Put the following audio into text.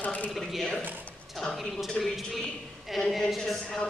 Tell people to give, tell people to retweet, and just help.